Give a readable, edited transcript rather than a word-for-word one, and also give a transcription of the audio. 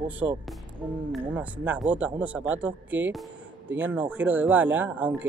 Puso unas botas, unos zapatos que tenían un agujero de bala, aunque